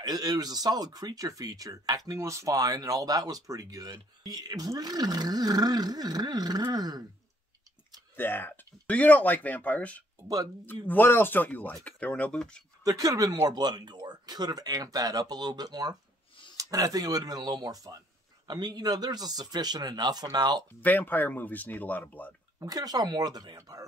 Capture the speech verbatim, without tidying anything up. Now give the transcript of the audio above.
It, it was a solid creature feature. Acting was fine, and all that was pretty good. That. So you don't like vampires. But you, what else don't you like? There were no boobs. There could have been more blood and gore. Could have amped that up a little bit more. And I think it would have been a little more fun. I mean, you know, there's a sufficient enough amount. Vampire movies need a lot of blood. We could have saw more of the vampire.